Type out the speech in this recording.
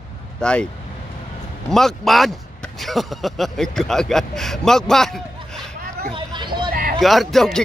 Đây. Mất banh. Mất banh. Kết thúc.